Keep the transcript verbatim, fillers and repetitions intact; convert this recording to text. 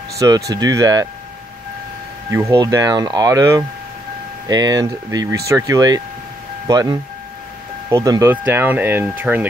So to do that, you hold down auto and the recirculate button, hold them both down and turn the